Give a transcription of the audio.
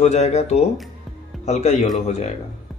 हो जाएगा तो हल्का येलो हो जाएगा।